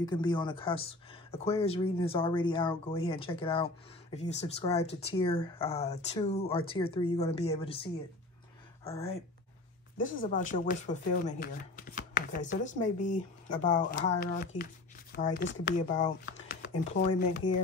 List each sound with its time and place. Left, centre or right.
0.0 s speech: centre
4.1 s chopping: left
8.8 s speech: centre
10.2 s chopping: left